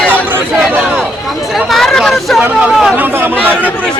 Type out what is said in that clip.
കൗൺസിലർമാരുടെ പ്രതിഷേധം.